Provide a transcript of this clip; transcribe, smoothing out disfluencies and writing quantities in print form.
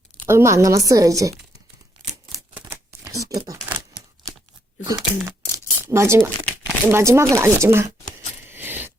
얼마 안 남았어요, 이제. 꼈다. 6개는. 마지막은 아니지만.